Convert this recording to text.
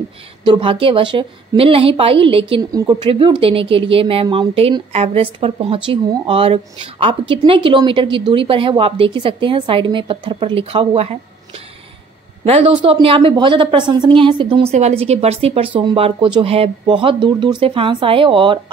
दुर्भाग्यवश मिल नहीं पाई, लेकिन उनको ट्रिब्यूट देने के लिए मैं माउंटेन एवरेस्ट पर पहुंची हूं। और आप कितने किलोमीटर की दूरी पर है वो आप देख ही सकते हैं, साइड में पत्थर पर लिखा हुआ है। वेल दोस्तों, अपने आप में बहुत ज़्यादा प्रशंसनीय है। सिद्धू मूसेवाले जी के बरसी पर सोमवार को जो है बहुत दूर दूर से फैंस आए और।